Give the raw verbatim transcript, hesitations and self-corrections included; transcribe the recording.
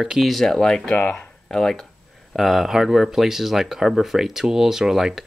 Keys at like uh, at like uh, hardware places like Harbor Freight Tools or like.